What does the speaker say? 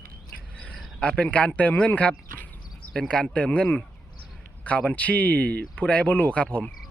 เป็นการเติมเงินครับ เป็นการเติมเงิน เข้าบัญชีผู้ใดบ่รู้ครับผม